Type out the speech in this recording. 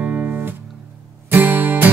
(no speech)